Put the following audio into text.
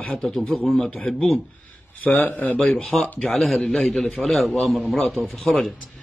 حتى تنفقوا مما تحبون. فبيرحاء جعلها لله جل في علاه وأمر امرأته فخرجت.